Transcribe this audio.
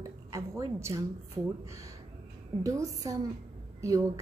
Avoid junk food, do some yoga.